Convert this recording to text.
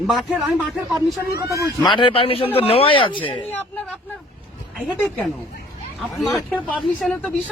আমি মাঠের পারমিশন নিয়ে কথা বলছি। মাঠের পারমিশন তো নেওয়াই আছে। আপনার হেডেক কেন? মাঠের পারমিশনের তো বিষয়।